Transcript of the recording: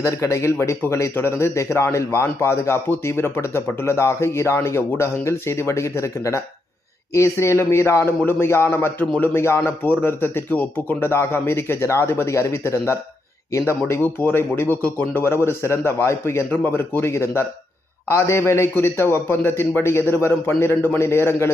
இதற்கிடையில் வெடிப்புகளை தொடர்ந்து தெஹ்ரானில் வான் பாதுகாப்பு தீவிரப்படுத்தப்பட்டுள்ளதாக ஈரானிய ஊடகங்கள் செய்தி வெளியிட்டிருக்கின்றன. இஸ்ரேலும் ஈரானும் முழுமையான மற்றும் முழுமையான போர் நிறுத்தத்திற்கு ஒப்புக்கொண்டதாக அமெரிக்க ஜனாதிபதி அறிவித்திருந்தார். இந்த முடிவு போரை முடிவுக்கு கொண்டுவர ஒரு சிறந்த வாய்ப்பு என்றும் அவர் கூறியிருந்தார். அதேவேளை குறித்த ஒப்பந்தத்தின்படி எதிர்வரும் 12 மணி நேரங்களுக்கு